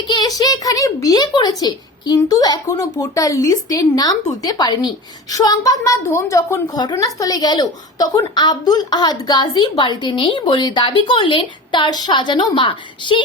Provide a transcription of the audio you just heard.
এসে এখানে বিয়ে করেছে, কিন্তু এখনো ভোটার লিস্টে নাম তুলতে পারেনি। সংবাদ মাধ্যম যখন ঘটনাস্থলে গেল তখন আব্দুল আহাদ গাজী বাড়িতে নেই বলে দাবি করলেন তার সাজানো মা। সেই